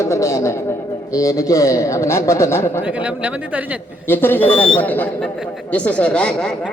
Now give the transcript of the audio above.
എനിക്ക് അപ്പൊ ഞാൻ പറ്റുന്ന ലെമന്തി തരും ഞാൻ. എത്ര ചെയ്ത് ഞാൻ പറ്റുന്ന. This is a rank.